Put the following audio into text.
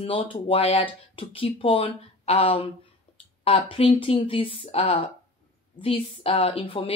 Not wired to keep on printing this information.